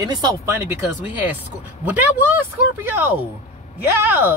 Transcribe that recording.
And it's so funny because we had, well, that was Scorpio. Yeah.